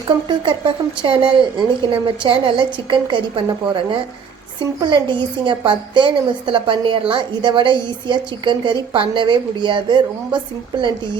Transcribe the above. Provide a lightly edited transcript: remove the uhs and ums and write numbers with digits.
Welcome to Karpagam channel. இன்றைக்கி நம்ம சேனலில் சிக்கன் கறி பண்ண போகிறோங்க. Simple and ஈஸிங்க. 10 நிமிஷத்தில் பண்ணிடலாம். இதை விட ஈஸியாக சிக்கன் கறி பண்ணவே முடியாது. ரொம்ப சிம்பிள் அண்ட்